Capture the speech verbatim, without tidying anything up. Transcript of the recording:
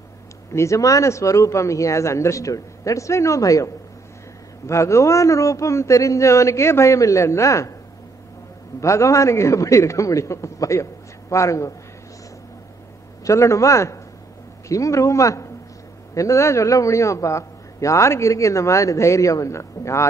நிஜமான ஸ்வரூபம் he has understood. That's why no பயம். பகவான் ரூபம் தெரிஞ்சவனுக்கே பயம் இல்லைன்னா பகவானுக்கு எப்படி இருக்க முடியும் பயம்? பாருங்க, சொல்லணுமா? கிம் ரூமா, என்னதான் சொல்ல முடியும் அப்பா? யாருக்கு இருக்கு இந்த மாதிரி தைரியம்? என்ன யார்?